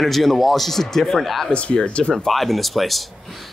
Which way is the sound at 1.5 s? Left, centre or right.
Left.